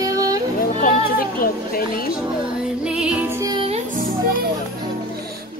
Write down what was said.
Welcome to the club, Penny.